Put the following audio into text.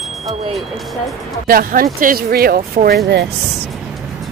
Oh wait, it says the hunt is real for this.